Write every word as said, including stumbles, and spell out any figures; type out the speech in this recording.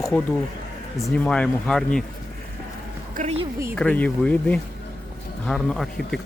Ходу знімаємо гарні Краєвиди. Краєвиди, гарну архітектуру.